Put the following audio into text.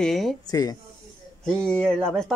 Sí. Sí. Sí, la vez.